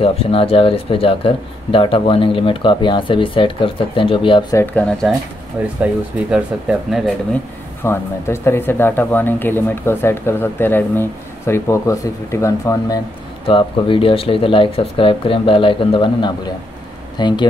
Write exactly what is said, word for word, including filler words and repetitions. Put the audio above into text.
Option आ जाएगा, जिस पे जाकर data warning limit को आप यहाँ से भी सेट कर सकते हैं, जो भी आप सेट करना चाहें, और इसका यूज़ भी कर सकते हैं अपने रेडमी फ़ोन में। तो इस तरह से डाटा वार्निंग की लिमिट को सेट कर सकते हैं Redmi sorry Poco C fifty one phone में। तो आपको वीडियो अच्छी लगी तो लाइक सब्सक्राइब करें, बेल आइकन दबाना ना भूलें। Thank you.